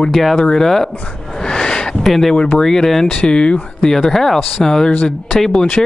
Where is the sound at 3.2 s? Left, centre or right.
Left.